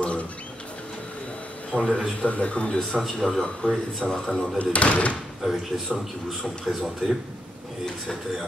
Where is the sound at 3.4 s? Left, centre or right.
Centre.